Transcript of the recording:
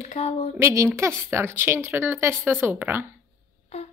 Cavo. Vedi in testa, al centro della testa sopra?